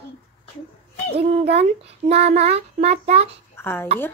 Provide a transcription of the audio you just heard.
Dengan nama mata air.